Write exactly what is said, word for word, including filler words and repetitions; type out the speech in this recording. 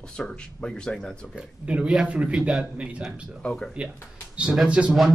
Search, but you're saying that's okay. No, no, we have to repeat that many times though. Okay. Yeah. So that's just one.